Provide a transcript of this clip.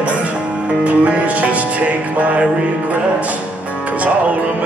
Please just take my regrets, 'cause I'll remember.